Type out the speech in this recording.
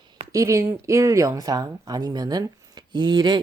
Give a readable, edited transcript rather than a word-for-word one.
1인 1영상 아니면은 2일에